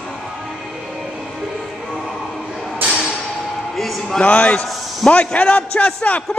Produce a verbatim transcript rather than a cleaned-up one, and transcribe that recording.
Easy, Mike. Nice. Mike, head up, chest up. Come